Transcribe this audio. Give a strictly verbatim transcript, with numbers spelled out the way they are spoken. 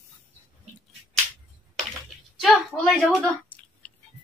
চ, ওলাই যাব তো।